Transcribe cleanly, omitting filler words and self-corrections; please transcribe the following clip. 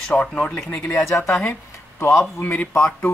Short note लिखने के लिए आ जाता है। तो आप वो मेरी पार्ट 2।